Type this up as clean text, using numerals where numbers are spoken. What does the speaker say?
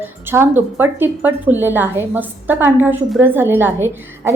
छान दुप्पट तिप्पट फुललेला आहे, मस्त पांढरा शुभ्र झालेला आहे. आणि